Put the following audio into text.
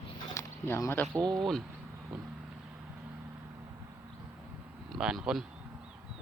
ย่างมาแต่พู้น พู้น บ้านคน